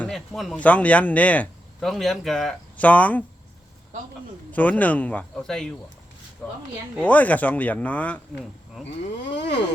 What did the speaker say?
เนี่ยม่วนมอง สองเหรียญเด้ สองเหรียญก็ 2 201 01ว่ะ เอาใส่อยู่บ่ สองเหรียญ โอ้ยก็สองเหรียญเนาะ อืมเอา อืม